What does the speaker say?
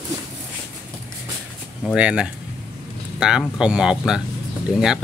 Model nè, 801 nè, điện áp.